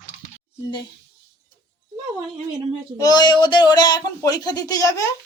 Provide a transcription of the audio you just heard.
দে। ওরা এখন পরীক্ষা দিতে যাবে।